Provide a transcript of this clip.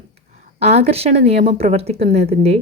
ആകർഷണ നിയമം പ്രവർത്തിക്കുന്നതിന്റെ